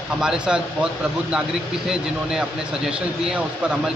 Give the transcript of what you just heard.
हमारे साथ बहुत प्रबुद्ध नागरिक भी थे जिन्होंने अपने सजेशन दिए हैं, उस पर अमल।